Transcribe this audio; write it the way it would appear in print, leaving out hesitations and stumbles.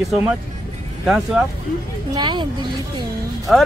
You so much. कहाँ से हो आप? मैं दिल्ली से हूँ।